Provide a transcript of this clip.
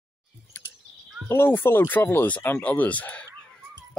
Hello, fellow travellers and others.